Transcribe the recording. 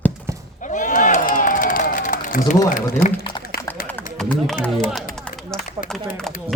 Не забуває Вадим. Олійник і.